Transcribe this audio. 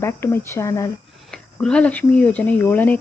Back to my channel. Gruhalakshmi Yojana 7ನೇ.